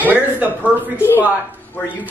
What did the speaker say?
Where's the perfect spot where you